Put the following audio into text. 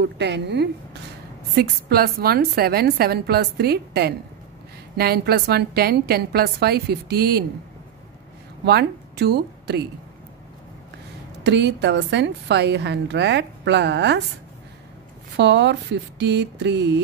10, 6 plus 1 7, 7 plus 3 10, 9 plus 1 10, 10 plus 5 15, 1 2 3, 3500 plus 453.